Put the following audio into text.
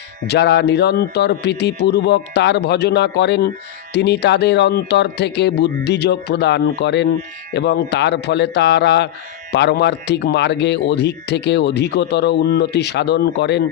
যারা নিরন্তর প্রীতিপূর্বক তার ভজনা করেন, তিনি তাদের অন্তর থেকে বুদ্ধিযোগ প্রদান করেন এবং তার ফলে তারা পারমার্থিক মার্গে অধিক থেকে অধিকতর উন্নতি সাধন করেন।